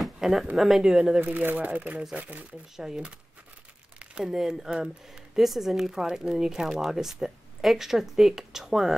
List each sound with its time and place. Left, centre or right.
0.0 s a sound: centre
0.6 s speech: centre
1.2 s speech: right; by 8.9 s centre